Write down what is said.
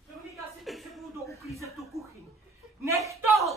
Dominik, já si potřebuju douklízet tu kuchyň. Nech toho!